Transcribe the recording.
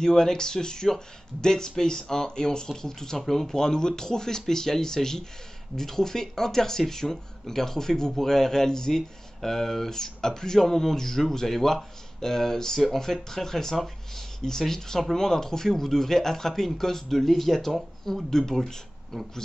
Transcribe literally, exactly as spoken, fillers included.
Vidéo annexe sur Dead Space un et on se retrouve tout simplement pour un nouveau trophée spécial. Il s'agit du trophée Interception, donc un trophée que vous pourrez réaliser euh, à plusieurs moments du jeu, vous allez voir. Euh, c'est en fait très très simple. Il s'agit tout simplement d'un trophée où vous devrez attraper une cosse de Léviathan ou de Brute. Donc vous